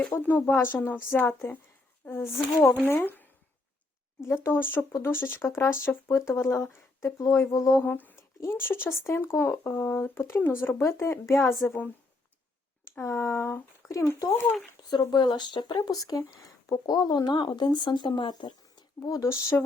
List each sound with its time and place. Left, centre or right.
0.1 s a woman's voice: left
4.4 s a woman's voice: left
7.8 s speech: left
11.6 s a woman's voice: centre
13.0 s speech: left
14.8 s speech: left
15.8 s speech: left
19.1 s speech: left